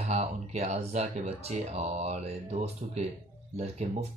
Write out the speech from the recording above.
जहाँ उनके अज्जा के बच्चे और दोस्तों के लड़के मुफ्त।